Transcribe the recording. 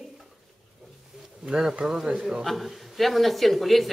Да, продолжайте, пожалуйста. Ага. Прямо на стенку лезли.